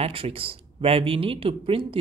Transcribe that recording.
Matrix, where we need to print the